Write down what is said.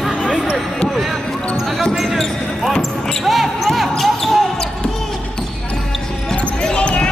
I got majors. Left, left, left.